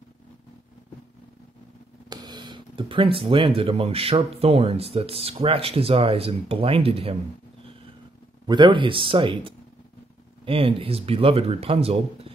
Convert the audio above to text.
The prince landed among sharp thorns that scratched his eyes and blinded him. Without his sight and his beloved Rapunzel,